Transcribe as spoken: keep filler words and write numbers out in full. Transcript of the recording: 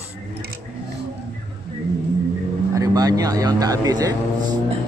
Ada banyak yang tak habis eh.